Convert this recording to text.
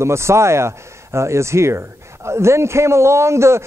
The Messiah is here. Then came along the